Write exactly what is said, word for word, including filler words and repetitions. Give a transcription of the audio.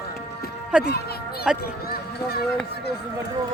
Hadi. Hadi.